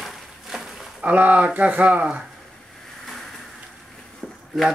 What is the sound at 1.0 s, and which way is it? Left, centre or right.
A man's voice, right.